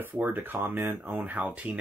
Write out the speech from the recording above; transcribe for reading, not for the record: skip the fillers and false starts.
Afford to comment on how